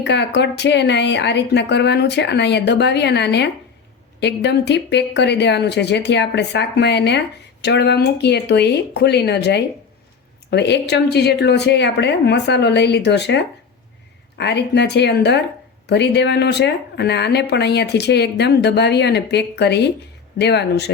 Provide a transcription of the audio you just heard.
આ કટ છે એને અહીં આ રીતના કરવાનું છે અને અહીંયા દબાવી અને આને એકદમથી પેક કરી દેવાનું છે, જેથી આપણે શાકમાં એને ચડવા મૂકીએ તો એ ખુલી ન જાય. હવે એક ચમચી જેટલો છે એ આપણે મસાલો લઈ લીધો છે. આ રીતના છે અંદર ભરી દેવાનો છે અને આને પણ અહીંયાથી છે એકદમ દબાવી અને પેક કરી દેવાનું છે.